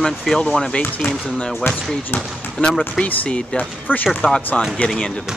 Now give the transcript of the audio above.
Field, one of 8 teams in the West Region, the number 3 seed. First, your thoughts on getting into the